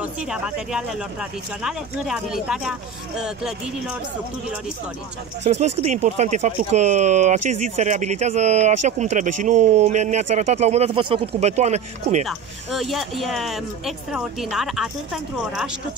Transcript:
Folosirea materialelor tradiționale în reabilitarea clădirilor, structurilor istorice. Să ne spuneți cât de important e faptul că acest zid se reabilitează așa cum trebuie și nu ne-ați arătat la un moment dat, a fost făcut cu betoane. Cum e? Da, e extraordinar atât pentru oraș cât